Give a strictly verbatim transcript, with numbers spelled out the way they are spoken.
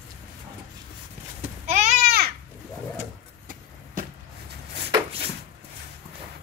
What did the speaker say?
É!